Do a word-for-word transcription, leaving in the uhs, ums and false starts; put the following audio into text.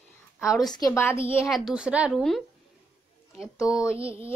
और उसके बाद ये है दूसरा रूम। तो ये।